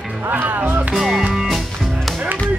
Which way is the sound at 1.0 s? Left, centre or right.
Centre.